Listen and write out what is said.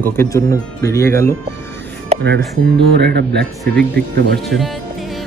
ব্যাংককের জন্য বেরিয়ে গেল। মানে একটা সুন্দর একটা ব্ল্যাক সিভিক দেখতে পাচ্ছেন।